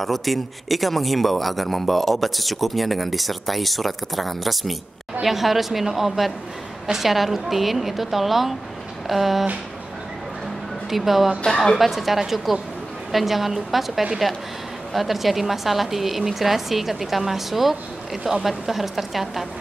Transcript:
Rutin, Ika menghimbau agar membawa obat secukupnya dengan disertai surat keterangan resmi. Yang harus minum obat secara rutin itu tolong dibawakan obat secara cukup. Dan jangan lupa supaya tidak terjadi masalah di imigrasi ketika masuk, itu obat itu harus tercatat.